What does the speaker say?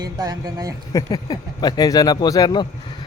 Hintay hanggang ngayon. Pasensya na po, sir, no?